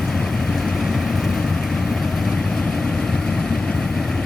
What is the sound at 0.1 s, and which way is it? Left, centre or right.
Vehicle, centre.